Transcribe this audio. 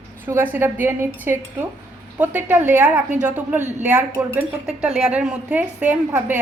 Sugar syrup দিয়ে নিচ্ছি একটু। প্রত্যেকটা লেয়ার আপনি যতগুলো লেয়ার করবেন প্রত্যেকটা লেয়ারের মধ্যে সেমভাবে।